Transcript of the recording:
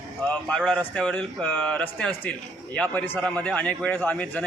पारोळा रस्त्यावरील रस्ते असतील, या परिसरामध्ये अनेक वेळेस आम्ही जन.